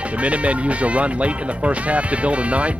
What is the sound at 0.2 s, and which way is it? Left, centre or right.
Speech, right.